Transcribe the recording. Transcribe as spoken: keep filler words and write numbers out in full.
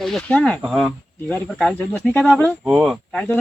ચૌદસ છે ને? હા. દિવાળી પર કાલે ચૌદસ નહીં કહેતા આપણે? હો. કાલે ચૌદસ.